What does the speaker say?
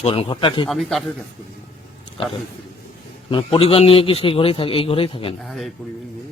করেন ঘরটা ঠিক? আমি কাঠের কাজ করি, কাঠ মিস্ত্রি। মানে পরিবার নিয়ে কি সেই ঘরেই থাকে, এই ঘরেই থাকেন? হ্যাঁ, এই পরিবার নিয়ে।